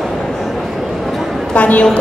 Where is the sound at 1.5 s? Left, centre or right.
Left.